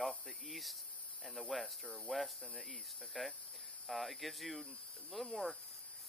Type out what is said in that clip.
Off the east and the west, or west and the east, okay? It gives you a little more.